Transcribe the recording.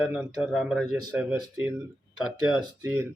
नंतर रामराजे साहेब असतील, तात्या असतील.